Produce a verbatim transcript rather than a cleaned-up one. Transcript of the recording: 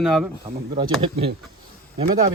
Abi. Tamam, dur, acele etmeyin. Mehmet abi.